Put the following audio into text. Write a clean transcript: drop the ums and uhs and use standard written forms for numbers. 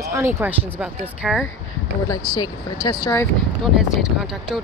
Any questions about this car or would like to take it for a test drive, don't hesitate to contact Joe.